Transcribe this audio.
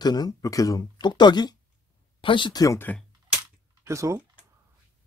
형태는 이렇게 좀 똑딱이 판시트 형태 해서.